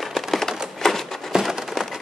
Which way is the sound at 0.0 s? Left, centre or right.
Centre.